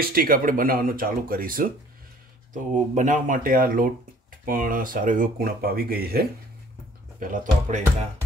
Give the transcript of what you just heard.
Stick આપણે બનાવવાનું ચાલુ કરીશું. તો બનાવવા માટે આ લોટ પણ સારો એવો કુણપ આવી ગઈ છે. પહેલાં તો આપણે એના